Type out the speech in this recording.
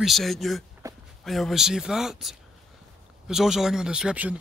We sent you, and you'll receive that. There's also a link in the description.